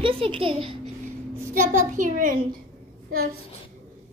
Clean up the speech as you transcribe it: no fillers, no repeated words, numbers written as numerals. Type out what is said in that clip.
I guess I could step up here and just.